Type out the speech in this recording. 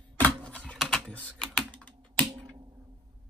Let's check the disc.